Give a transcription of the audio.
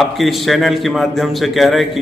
आपके इस चैनल के माध्यम से कह रहे हैं कि।